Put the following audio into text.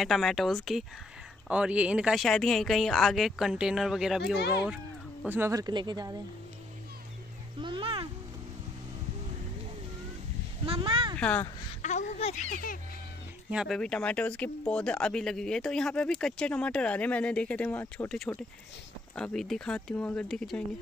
Tomatoes की। और ये इनका शायद यहीं कहीं आगे कंटेनर वगैरह भी होगा और उसमें भर के लेके जा रहे हैं। मम्मा, मम्मा। हाँ। आपको पता है? यहाँ पे भी टमाटोज़ की पौधे अभी लगी हुई है, तो यहाँ पे अभी कच्चे टमाटर आ रहे हैं, मैंने देखे थे वहाँ छोटे छोटे, अभी दिखाती हूँ अगर दिख जाएंगे।